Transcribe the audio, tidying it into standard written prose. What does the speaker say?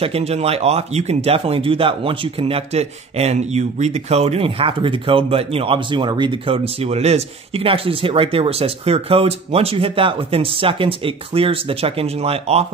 Check engine light off, you can definitely do that once you connect it and you read the code. You don't even have to read the code, but you know, obviously you want to read the code and see what it is. You can actually just hit right there where it says clear codes. Once you hit that, within seconds, it clears the check engine light off.